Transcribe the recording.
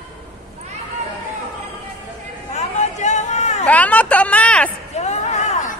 ¡Vamos, Johan! ¡Vamos, Tomás! ¡Johan!